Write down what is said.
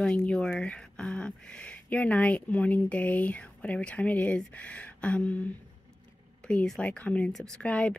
Enjoying your night, morning, day, whatever time it is. Please like, comment, and subscribe.